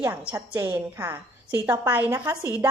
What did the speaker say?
อย่างชัดเจนค่ะ สีต่อไปนะคะ สี